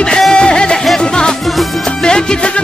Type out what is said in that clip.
معاه الحكمة ما كي.